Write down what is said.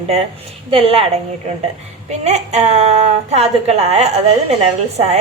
ഇതെല്ലാം അടങ്ങിയിട്ടുണ്ട്. പിന്നെ ധാതുക്കളായ, അതായത് മിനറൽസായ.